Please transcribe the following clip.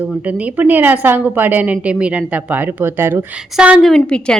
ఉంటుంది. ఇప్పుడు నేను ఆ సాంగ్ పాడానంటే మీరంతా పారిపోతారు. సాంగ్ వినిపించాను.